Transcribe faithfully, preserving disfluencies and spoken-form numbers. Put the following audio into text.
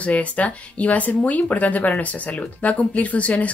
De esta y va a ser muy importante para nuestra salud. Va a cumplir funciones.